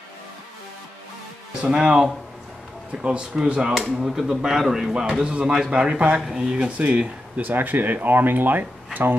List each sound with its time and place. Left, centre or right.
1.5 s speech: centre
3.9 s speech: centre
5.2 s speech: centre
7.5 s speech: right